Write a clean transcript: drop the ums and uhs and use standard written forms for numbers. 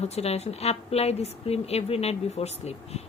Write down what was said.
হচ্ছে direction, apply this cream every night before sleep.